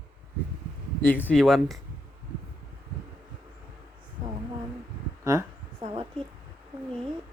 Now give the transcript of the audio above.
อีก4 วัน 2 วัน ฮะ เสาร์อาทิตย์พรุ่งนี้